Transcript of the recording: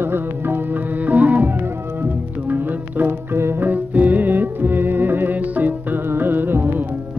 हूँ मैं। तुम तो कहते थे सितारों।